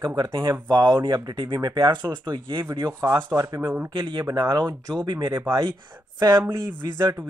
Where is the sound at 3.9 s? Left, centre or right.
Right.